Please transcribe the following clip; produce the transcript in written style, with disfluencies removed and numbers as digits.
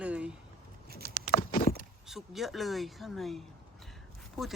เลย สุกเยอะเลยข้างใน พูด